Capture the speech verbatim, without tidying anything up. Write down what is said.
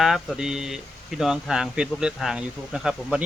ครับสวัสดีพี่น้องทาง Facebook และทาง YouTube นะครับผมวันนี้